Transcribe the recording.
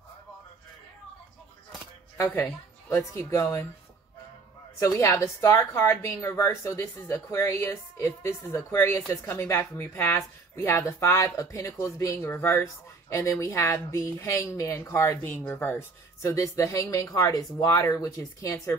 Okay, let's keep going. So we have the Star card being reversed. So this is Aquarius. If this is Aquarius that's coming back from your past, we have the Five of Pentacles being reversed. And then we have the Hangman card being reversed. So the Hangman card is water, which is Cancer,